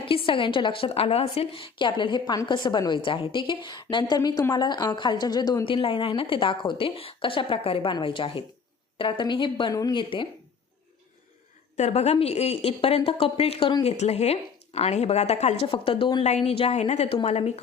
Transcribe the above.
नक्कीच सगळ्यांच्या लक्षात आलं असेल की आपल्याला हे पान कसं बनवायचं आहे. ठीक आहे, नंतर मी तुम्हाला खालच्या जे 2-3 लाईन आहे ना ते दाखवते कशा प्रकारे बनवायचे आहेत. तर आता मी हे बनवून घेते. तर बघा मी इथपर्यंत कंप्लीट करून घेतलं हे. आणि हे बघा आता खालच्या फक्त 2 लाईनी ज्या आहे ना ते तुम्हाला मी